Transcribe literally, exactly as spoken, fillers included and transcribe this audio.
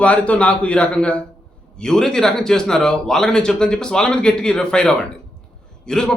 వారితో నాకు ఈ రకంగా ఎవరైతే ఈ రకం చేస్తున్నారో వాళ్ళకి నేను చెప్తాను చెప్పేసి వాళ్ళ మీద గట్టిగా ఫైర్ అవ్వండి. ఈరోజు.